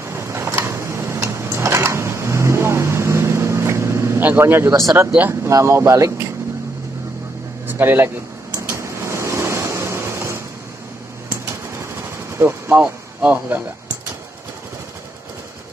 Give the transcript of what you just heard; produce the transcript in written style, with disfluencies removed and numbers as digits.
Engkolnya juga seret ya, nggak mau balik. Sekali lagi. Tuh, mau. Oh, enggak.